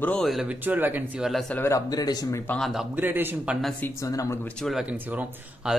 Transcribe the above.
Bro இதில் virtual vacancy வரல, சில பேர் அப்கிரேடேஷன் பண்ணிப்பாங்க. அந்த அப்கிரேடேஷன் பண்ண சீட்ஸ் வந்து நம்மளுக்கு விர்ச்சுவல் வேகன்சி வரும்.